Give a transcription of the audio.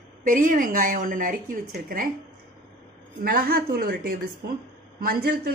பெரிய வெங்காயம் ஒன்று நறுக்கி வச்சிருக்கிறேன். மிளகாத்தூள் ஒரு டேபிள் ஸ்பூன், மஞ்சள் தூள்.